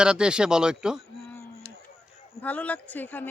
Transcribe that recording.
বেড়াতে এসে বলো একটু। ভালো লাগছে এখানে।